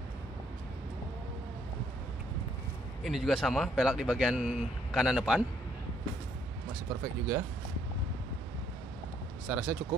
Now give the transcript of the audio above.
Ini juga sama, pelek di bagian kanan depan masih perfect juga. Saya rasa cukup.